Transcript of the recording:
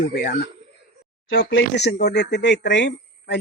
രൂപയാണ്. ചോക്ലേറ്റ് സിങ്കോണിയത്തിന്റെ ഇത്രയും.